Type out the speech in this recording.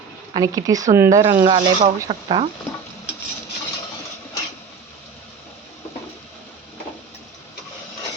आणि किती सुंदर रंग आलाय पाहू शकता.